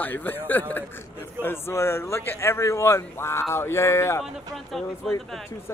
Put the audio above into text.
I swear, look at everyone. Wow, yeah. People in the front, people in the back.